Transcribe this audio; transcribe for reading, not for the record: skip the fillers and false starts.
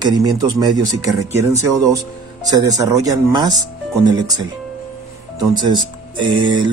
Requerimientos medios y que requieren CO2 se desarrollan más con el Excel. Entonces,